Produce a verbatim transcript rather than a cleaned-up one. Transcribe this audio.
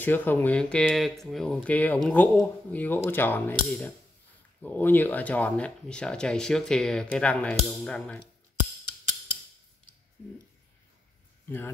Xước không cái cái cái ống gỗ, cái gỗ tròn này gì đó, gỗ nhựa tròn đấy, mình sợ chảy xước thì cái răng này dùng răng này. Đó.